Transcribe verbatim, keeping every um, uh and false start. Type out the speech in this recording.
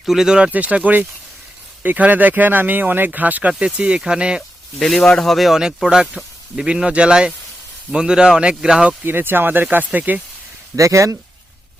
তুলে ধরার চেষ্টা করি। এখানে দেখেন, আমি অনেক ঘাস কাটতেছি। এখানে ডেলিভার্ড হবে অনেক প্রোডাক্ট বিভিন্ন জেলায়। বন্ধুরা, অনেক গ্রাহক কিনেছে আমাদের কাছ থেকে। দেখেন।